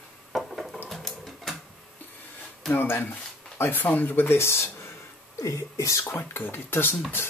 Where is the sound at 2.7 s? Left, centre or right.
Left.